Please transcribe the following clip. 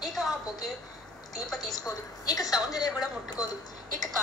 ఇక ఆ బొకే దీప తీసుకోదు. ఇక సౌందర్య కూడా ముట్టుకోదు. ఇక.